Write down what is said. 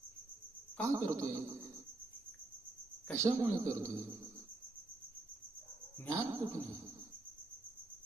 का करतोय? कशामुळे करतोय? ज्ञान कुठून आहे?